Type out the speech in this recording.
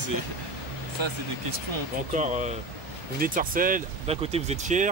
Ça, c'est des questions. Encore, vous venez de Sarcelles, d'un côté vous êtes fiers.